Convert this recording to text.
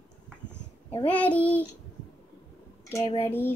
Get ready. Get ready.